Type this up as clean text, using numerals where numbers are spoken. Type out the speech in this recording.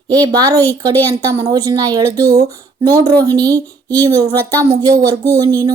ಏ ಬಾರೋ ಈ ಕಡೆ ಅಂತ ಮನೋಜ್ನ ಎಳೆದು, ನೋಡ್ ರೋಹಿಣಿ, ಈ ವ್ರತ ಮುಗಿಯೋವರೆಗೂ ನೀನು.